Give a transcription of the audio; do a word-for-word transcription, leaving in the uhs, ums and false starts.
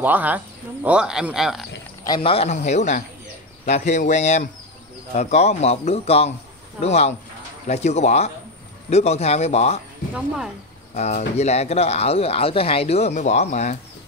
Bỏ hả? Ủa em em em nói anh không hiểu nè. Là khi mà quen em rồi có một đứa con đúng không? Là chưa có bỏ. Đứa con thứ hai mới bỏ. Đúng rồi. À, vậy là cái đó ở ở tới hai đứa mới bỏ mà.